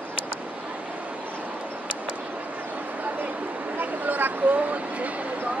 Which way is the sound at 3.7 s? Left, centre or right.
Right.